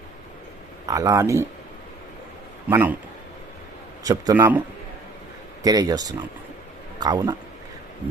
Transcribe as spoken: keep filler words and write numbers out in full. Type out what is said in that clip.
అలా అని మనం చెప్తున్నాము, తెలియజేస్తున్నాము. కావున.